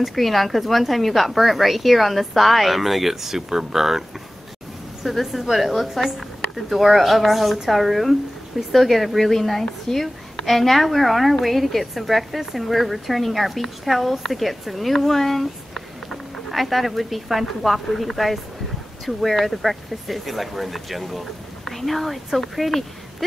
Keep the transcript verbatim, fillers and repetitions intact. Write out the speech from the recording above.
Sunscreen on, because one time you got burnt right here on the side. I'm gonna get super burnt. So this is what it looks like, the door of our hotel room. We still get a really nice view. And now we're on our way to get some breakfast, and we're returning our beach towels to get some new ones. I thought it would be fun to walk with you guys to where the breakfast is. I feel like we're in the jungle. I know, it's so pretty.